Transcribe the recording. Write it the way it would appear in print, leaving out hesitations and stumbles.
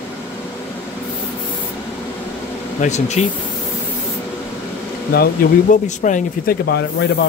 Nice and cheap. Now, we will be spraying, if you think about it, right about